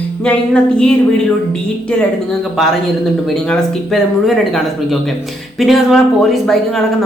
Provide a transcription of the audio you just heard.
ഞാൻ ഇന്നത്തെ ഈ ഒരു വീഡിയോയിൽ ഡീറ്റെയിൽ ആയിട്ട് നിങ്ങൾക്ക് പറഞ്ഞു തരുന്നുണ്ട്. വീഡിയോ നിങ്ങളെ സ്കിപ്പ് ചെയ്ത് മുഴുവനായിട്ട് കാണാൻ ശ്രമിക്കുക. ഓക്കെ, പിന്നെ നമ്മളെ പോലീസ് ബൈക്കുകളൊക്കെ.